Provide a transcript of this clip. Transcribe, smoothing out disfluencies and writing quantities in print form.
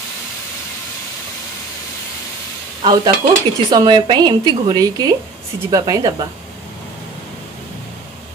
ଆଉ ତାକୁ କିଛି ସମୟ ପାଇଁ ଏମିତି ଘୋରେଇକି ସିଝିବା ପାଇଁ ଦେବା।